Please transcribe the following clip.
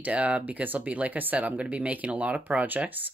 Because I'll be, like I said, I'm going to be making a lot of projects.